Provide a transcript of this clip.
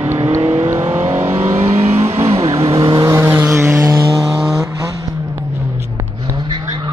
(no speech)